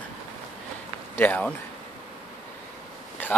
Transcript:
Down.